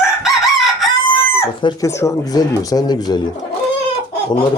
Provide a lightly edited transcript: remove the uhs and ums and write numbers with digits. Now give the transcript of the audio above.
Bak herkes şu an güzel yiyor. Sen de güzel ye. Onları